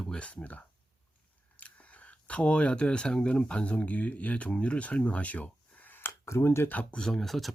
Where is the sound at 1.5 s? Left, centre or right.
Left.